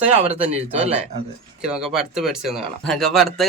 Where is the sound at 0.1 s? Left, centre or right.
Right.